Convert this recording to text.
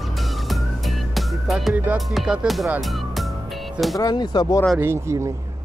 Итак, ребятки, катедраль. Центральный собор Аргентины.